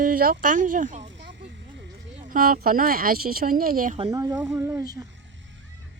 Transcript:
Zaub qaab zog. Ho qhov no av tsis tshua nyiaj ces qhov no zaub ho loj zog.